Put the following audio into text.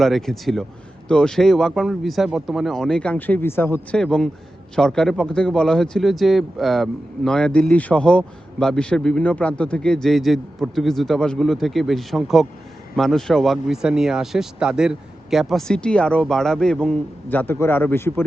রেখেছিল। তো সেই ওয়ার্ক পারমিট ভিসায় বর্তমানে অনেকাংশেই ভিসা হচ্ছে এবং সরকারের পক্ষ থেকে বলা হয়েছিল যে নয়াদিল্লি সহ বা বিশ্বের বিভিন্ন প্রান্ত থেকে যে যে পর্তুগিজ দূতাবাসগুলো থেকে বেশি সংখ্যক মানুষরা ওয়ার্ক ভিসা নিয়ে আসে তাদের ক্যাপাসিটি আরও বাড়াবে এবং যাতে করে আরও বেশি।